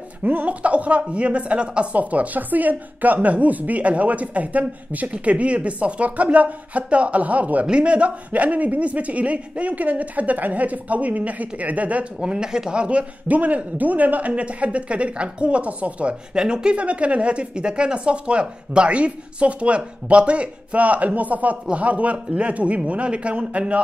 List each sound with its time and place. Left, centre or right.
0.2 s a man's voice: right
7.6 s a man's voice: right
12.2 s speech: right
12.7 s speech: right
13.3 s a man's voice: right
16.3 s speech: right
16.8 s a man's voice: right